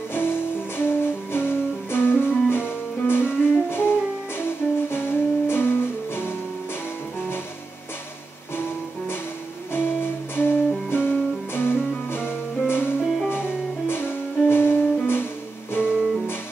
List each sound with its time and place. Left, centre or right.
0.1 s music: left
9.7 s music: left